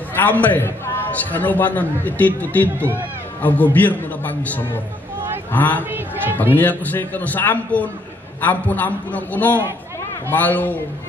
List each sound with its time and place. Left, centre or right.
0.2 s a man's voice: left
5.9 s a sound: right
6.5 s a man's voice: left